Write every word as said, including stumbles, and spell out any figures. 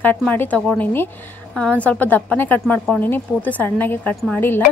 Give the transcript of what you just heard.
Cut ಮಾಡಿ ತೊಗೊಂಡಿನಿ. ಒಂದು ಸ್ವಲ್ಪ ದಪ್ಪನೇ ಕಟ್ ಮಾಡ್ಕೊಂಡಿನಿ, ಪೂರ್ತಿ ಸಣ್ಣಗೆ ಕಟ್ ಮಾಡಿಲ್ಲ.